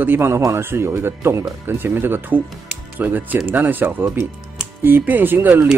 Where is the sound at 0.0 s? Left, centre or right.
Right.